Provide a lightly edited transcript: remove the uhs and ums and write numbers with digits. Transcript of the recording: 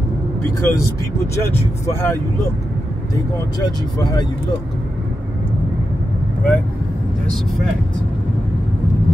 Because people judge you for how you look. They gonna judge you for how you look. Right? That's a fact.